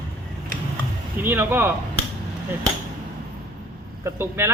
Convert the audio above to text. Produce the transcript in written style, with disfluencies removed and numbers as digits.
ทีนี้เราก็ กระตุกใน